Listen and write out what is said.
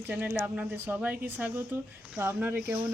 চ্যানেলে আপনাদের সবাইকে স্বাগত। তো আপনারা কেমন?